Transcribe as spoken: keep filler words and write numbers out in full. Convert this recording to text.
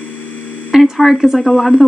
And it's hard because like a lot of the